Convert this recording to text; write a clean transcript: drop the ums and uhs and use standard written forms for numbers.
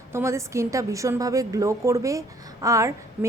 তোমাদের স্কিনটা ভীষণভাবে গ্লো করবে। আর।